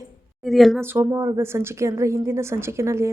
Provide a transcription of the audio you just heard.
ಸೀರಿಯಲ್ನ ಸೋಮವಾರದ ಸಂಚಿಕೆ ಅಂದರೆ ಹಿಂದಿನ ಸಂಚಿಕೆಯಲ್ಲಿ.